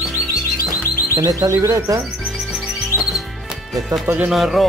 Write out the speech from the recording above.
En esta libreta, que está todo lleno de rojo.